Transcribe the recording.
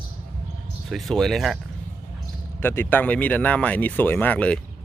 สวย ๆ เลยฮะ ถ้าติดตั้งใบมีดด้านหน้าใหม่นี่สวยมากเลย